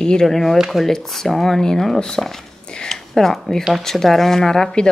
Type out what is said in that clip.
Giro, le nuove collezioni, non lo so. Però vi faccio dare una rapida.